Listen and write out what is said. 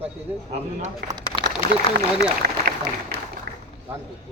આપનું નામ? ઉદયસિંહ મોરિયા.